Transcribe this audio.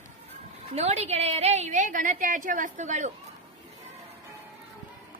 ನೋಡಿ ಗೆಳೆಯರೇ, ಇವೇ ಘನತ್ಯಾಜ್ಯ ವಸ್ತುಗಳು.